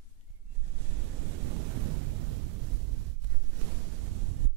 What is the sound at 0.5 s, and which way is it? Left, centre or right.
Waves, right.